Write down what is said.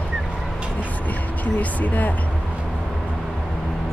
Can you see that?